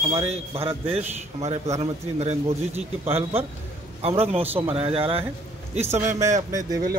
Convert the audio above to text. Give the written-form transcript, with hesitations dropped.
हमारे भारत देश, हमारे प्रधानमंत्री नरेंद्र मोदी जी की पहल पर अमृत महोत्सव मनाया जा रहा है। इस समय मैं अपने देवेली।